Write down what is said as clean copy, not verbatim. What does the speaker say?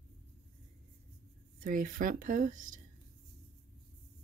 3 front post.